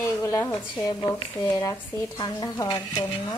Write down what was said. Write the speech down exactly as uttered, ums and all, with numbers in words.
এগুলা হচ্ছে বক্সে রাখছি ঠান্ডা হওয়ার জন্য।